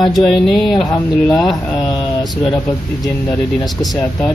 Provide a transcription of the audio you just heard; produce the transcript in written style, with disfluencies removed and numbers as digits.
Ajwa ini alhamdulillah sudah dapat izin dari Dinas Kesehatan.